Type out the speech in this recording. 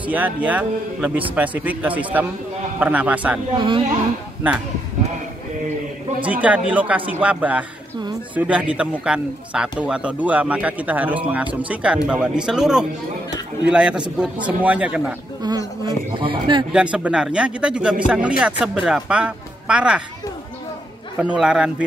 Dia lebih spesifik ke sistem pernafasan. Nah, jika di lokasi wabah sudah ditemukan satu atau dua, maka kita harus mengasumsikan bahwa di seluruh wilayah tersebut semuanya kena. Dan sebenarnya kita juga bisa melihat seberapa parah penularan.